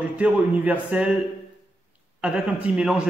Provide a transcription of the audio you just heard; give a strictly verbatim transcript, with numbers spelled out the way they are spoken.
Du terreau universel avec un petit mélange.